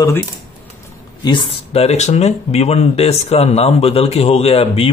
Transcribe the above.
कर दी। इस डायरेक्शन में B1 dash का नाम बदल के हो गया बी।